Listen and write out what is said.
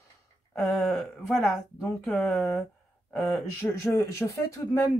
Voilà, donc je fais tout de même.